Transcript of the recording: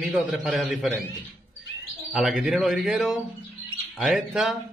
Nido a tres parejas diferentes. A la que tiene los jilgueros, a esta.